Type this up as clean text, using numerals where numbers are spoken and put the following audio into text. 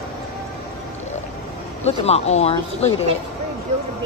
Yeah. Look at my arm. Look at that.